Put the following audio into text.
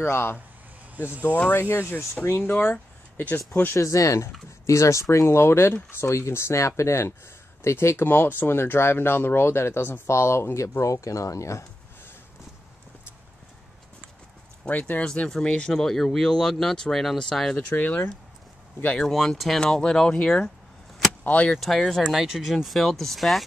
This door right here is your screen door. It just pushes in. These are spring loaded, so you can snap it in. They take them out so when they're driving down the road that it doesn't fall out and get broken on you. Right there is the information about your wheel lug nuts right on the side of the trailer. You got your 110 outlet out here. All your tires are nitrogen filled to spec.